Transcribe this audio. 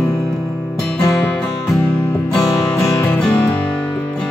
(no speech)